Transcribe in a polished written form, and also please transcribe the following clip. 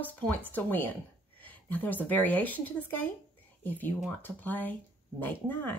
Most points to win. Now there's a variation to this game. If you want to play Make 9.